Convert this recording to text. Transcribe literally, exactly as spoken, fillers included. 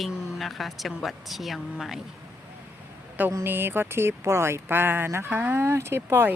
งนะคะ จังหวัดเชียงใหม่ ตรงนี้ก็ที่ปล่อยปลานะคะ ที่ปล่อย